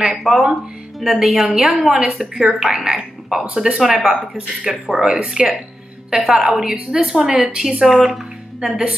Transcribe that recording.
Night Balm. And then the Yangyang one is the Purifying Night Balm. So this one I bought because it's good for oily skin. So I thought I would use this one in the T-zone, then this